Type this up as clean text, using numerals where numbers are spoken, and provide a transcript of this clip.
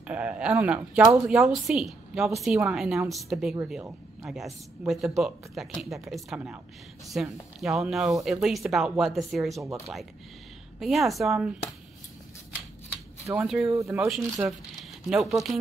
I don't know. Y'all will see. Y'all will see when I announce the big reveal, I guess, with the book that is coming out soon. Y'all know at least about what the series will look like. But yeah, so I'm going through the motions of notebooking.